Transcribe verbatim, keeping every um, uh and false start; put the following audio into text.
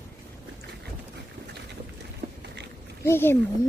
이게 뭔?